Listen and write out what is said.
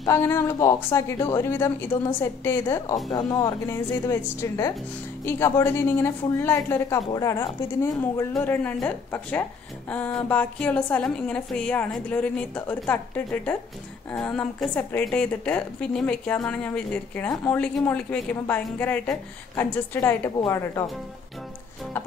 അപ്പോൾ അങ്ങനെ നമ്മൾ ബോക്സ് ആക്കിയിട്ട് ഒരുവിധം ഇതൊന്ന് സെറ്റ് ചെയ്ത് ഒക്കെ ഒന്ന് ഓർഗനൈസ് ചെയ്ത് വെച്ചിട്ടുണ്ട്. ഈ കബോർഡിൽ ഇനി ഇങ്ങനെ ഫുള്ളായിട്ടുള്ളൊരു കബോർഡാണ്. അപ്പോൾ ഇതിന് മുകളിലൊരെണ്ണമുണ്ട്, പക്ഷേ ബാക്കിയുള്ള സ്ഥലം ഇങ്ങനെ ഫ്രീ ആണ്. ഇതിലൊരു ഇനി ഒരു തട്ടിട്ടിട്ട് നമുക്ക് സെപ്പറേറ്റ് ചെയ്തിട്ട് പിന്നെയും വെക്കാമെന്നാണ് ഞാൻ വിചാരിക്കണത്. മുകളിലേക്ക് മുകളിലേക്ക് വെക്കുമ്പോൾ ഭയങ്കരമായിട്ട് കൺജസ്റ്റഡ് ആയിട്ട് പോവാണ് കേട്ടോ. അപ്പോൾ.